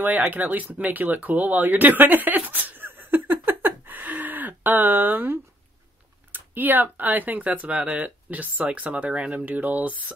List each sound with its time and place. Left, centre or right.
0.0 s speech: right